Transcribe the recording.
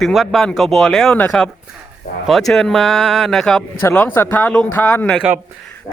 ถึงวัดบ้านกบอแล้วนะครับ ขอเชิญมานะครับ ฉลองศรัทธาลงทานนะครับ